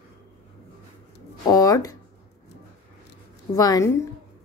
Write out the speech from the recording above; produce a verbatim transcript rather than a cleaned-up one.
Odd one.